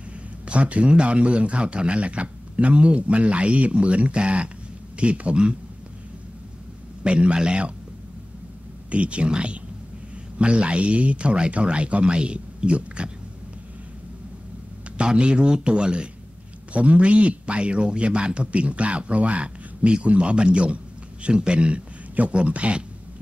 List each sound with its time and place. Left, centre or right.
0.5 s a man's voice: right
7.0 s a man's voice: right
8.9 s a man's voice: right
15.0 s a man's voice: right